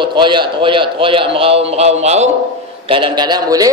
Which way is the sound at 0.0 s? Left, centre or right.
Centre.